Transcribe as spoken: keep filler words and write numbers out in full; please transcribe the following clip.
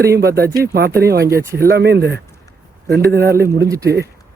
டாக்டரையும் பார்த்தாச்சு, மாத்திரையும் வாங்கியாச்சு. எல்லாமே இந்த ரெண்டு தினார்லேயும் முடிஞ்சிட்டு.